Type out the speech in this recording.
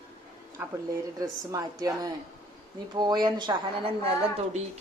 ആ പിള്ളേര് ഡ്രസ്സ് മാറ്റിയാണ്. നീ പോയെന്ന് ഷഹനനെ നിലം തൊടിയിക്കും.